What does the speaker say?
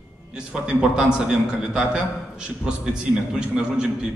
Este foarte important să avem calitatea și prospețime atunci când ajungem pe